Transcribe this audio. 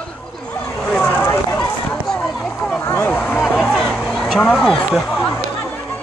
C'è una cuffia.